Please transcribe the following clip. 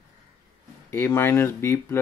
A minus B plus.